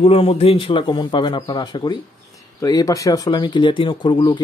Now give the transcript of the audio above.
এগুলোর মধ্যে ইনশাল্লাহ কমন পাবেন আপনারা আশা করি। তো এই পাশে আসলে আমি ক্লিয়ার তিন অক্ষরগুলোকে।